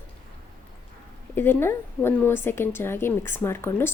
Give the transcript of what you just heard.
ಇದನ್ನು ಒಂದು 30 ಸೆಕೆಂಡ್ ಚೆನ್ನಾಗಿ ಮಿಕ್ಸ್ ಮಾಡಿಕೊಂಡು.